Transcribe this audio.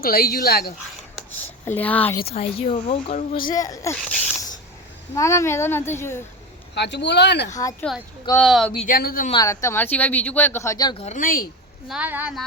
લઈ ગયું લાગે. અલ્યા, અરે તો આવી ગયો, બહુ કરવું પડશે. ના ના, મેં તો નથી જોયું. સાચું બોલો ને. સાચું સાચું. કે બીજાનું તો મારા તમારા સિવાય બીજું કોઈ હજર ઘર નહીં. ના ના ના.